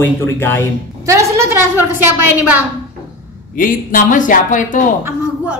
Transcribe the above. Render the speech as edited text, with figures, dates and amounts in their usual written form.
Yang curigain. Terus lu transfer ke siapa ini, Bang? Ya, nama siapa itu? Sama gua.